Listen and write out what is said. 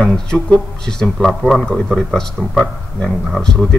Yang cukup, sistem pelaporan ke otoritas setempat yang harus rutin.